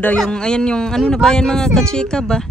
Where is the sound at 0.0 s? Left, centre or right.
Centre.